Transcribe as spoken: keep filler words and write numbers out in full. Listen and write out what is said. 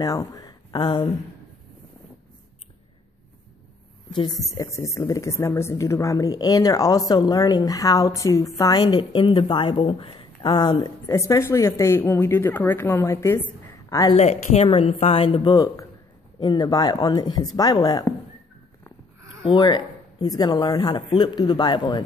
Now, um, Genesis, Exodus, Leviticus, Numbers, and Deuteronomy. And they're also learning how to find it in the Bible, um, especially if they, when we do the curriculum like this, I let Cameron find the book in the Bible on the, his Bible app, or he's gonna learn how to flip through the Bible and